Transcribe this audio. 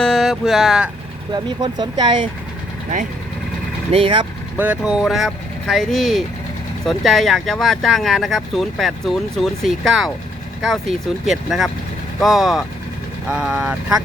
เผื่อมีคนสนใจ ไหน นี่ครับเบอร์โทรนะครับ ใครที่ สนใจอยากจะว่าจ้างงานนะครับ 0800499407 นะครับ ก็ ทัก